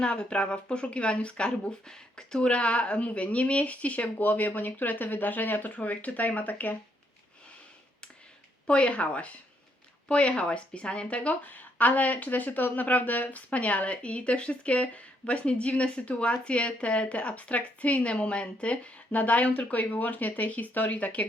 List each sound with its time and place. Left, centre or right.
0.0 s speech: left
1.9 s speech: centre
2.5 s speech: left
4.3 s speech: left
8.6 s speech: left
11.4 s speech: left
19.8 s speech: left